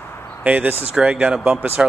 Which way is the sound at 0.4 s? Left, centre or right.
Right.